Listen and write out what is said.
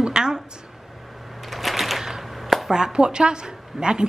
Ounce fried pork chops, mac and